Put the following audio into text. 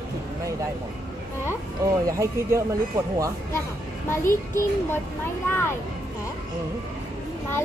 กินไม่ได้หมด ฮะ โอ้อย่าให้คิดเยอะมันรีบปวดหัว นะคะมาลิกินหมดไม่ได้ฮะ อืม มา